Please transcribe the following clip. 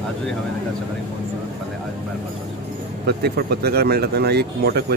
आजूय हांवें ताका सकाळी फोन करून फाल्यां आज मेळपाचो आसा. प्रत्येक फावट पत्रकार मेळटा तेन्ना एक मोठो.